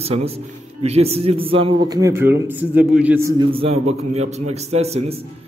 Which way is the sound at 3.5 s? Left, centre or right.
Right.